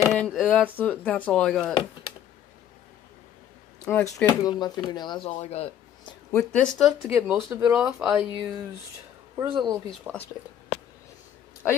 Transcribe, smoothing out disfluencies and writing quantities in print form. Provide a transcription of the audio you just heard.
And that's all I got. I like scraping with my fingernail, that's all I got. With this stuff, to get most of it off, I used, where's that little piece of plastic? I